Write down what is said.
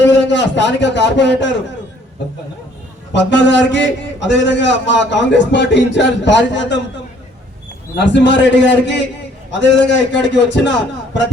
అదేవిధంగా స్థానిక కార్పొరేటర్ పద్మ గారికి, అదేవిధంగా మా కాంగ్రెస్ పార్టీ ఇన్ఛార్జ్ పారిజాతం నరసింహారెడ్డి గారికి, అదేవిధంగా ఇక్కడికి వచ్చిన ప్రతి